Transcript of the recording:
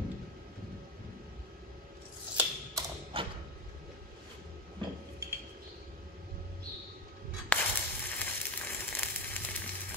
(no speech)